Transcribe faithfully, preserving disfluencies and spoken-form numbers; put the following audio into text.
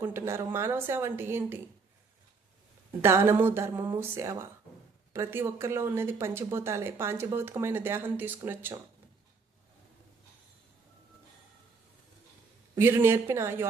అనుకుంటున్నారు. మానవ సేవ అంటే ఏంటి? దానము, ధర్మము, సేవ. ప్రతి ఒక్కరిలో ఉన్నది పంచభూతాలే. పాంచభౌతికమైన దేహం తీసుకుని వచ్చాం. వీరు నేర్పిన.